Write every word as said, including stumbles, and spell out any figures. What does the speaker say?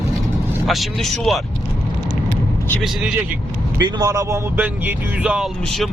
Ha şimdi şu var. Kimisi diyecek ki benim arabamı ben yedi yüze almışım.